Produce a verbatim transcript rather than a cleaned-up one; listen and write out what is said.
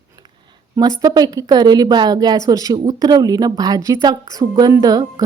मस्तपैकी करेली बा गॅसवरशी उतरवली ना, भाजीचा सुगंध.